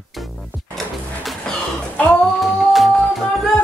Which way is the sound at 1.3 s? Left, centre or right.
Centre.